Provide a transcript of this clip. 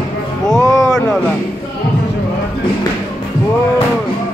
اونه لا.